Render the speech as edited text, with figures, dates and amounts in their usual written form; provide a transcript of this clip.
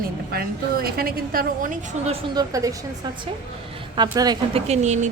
নিতে পারেন। তো এখানে কিন্তু আরও অনেক সুন্দর সুন্দর কালেকশনস আছে, আপনারা এখান থেকে নিয়ে নিতে।